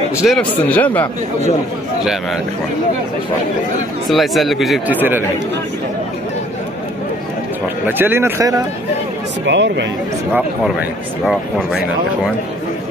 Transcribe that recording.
اش دايرة في السن؟ جامعه. جامعه الاخوان، تبارك الله. الله يسهل لك ويجيب تيسير المي. تبارك الله. تالينا الخير. 47. 47 47 الاخوان.